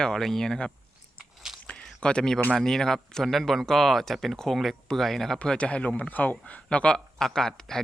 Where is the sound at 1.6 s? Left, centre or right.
Left.